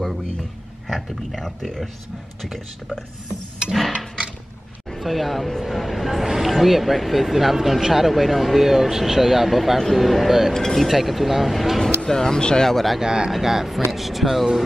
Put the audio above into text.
Where we have to be downstairs to catch the bus. So y'all, we at breakfast and I was gonna try to wait on Will to show y'all both our food, but he taking too long. So I'm gonna show y'all what I got. I got French toast.